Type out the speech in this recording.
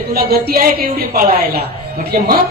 तुला गती आहे का एवढी पळायला? म्हटले मग.